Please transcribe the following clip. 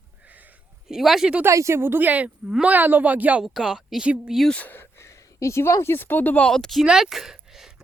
I właśnie tutaj się buduje moja nowa działka. Jeśli wam się spodobał odcinek,